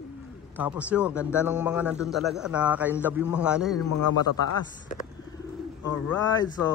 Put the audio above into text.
Tapos yun, ganda ng mga nandun talaga. Nakaka-inlove yung mga ano, yung mga matataas. Alright, so.